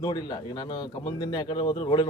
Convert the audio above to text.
ನೋಡಿಲ್ಲ. ಈಗ ನಾನು ಕಮ್ಮಂದಿನ್ನೇ ಆ ಕಡೆ ಹೋದ್ರೆ ರೋಡೇ.